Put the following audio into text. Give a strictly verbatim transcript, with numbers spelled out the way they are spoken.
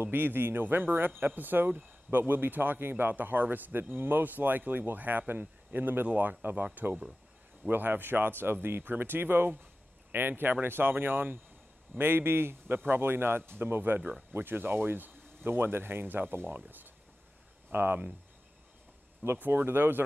Be the November ep- episode, but we'll be talking about the harvest that most likely will happen in the middle of October. We'll have shots of the Primitivo and Cabernet Sauvignon, maybe, but probably not the Mourvedre, which is always the one that hangs out the longest. Um, look forward to those.